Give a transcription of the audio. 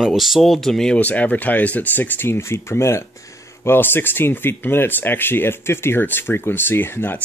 When it was sold to me, it was advertised at 16 feet per minute. Well, 16 feet per minute is actually at 50 hertz frequency, not